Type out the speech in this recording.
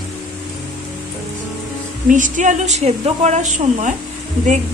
মিষ্টি আলু সেদ্ধ করার সময় দেখবেন।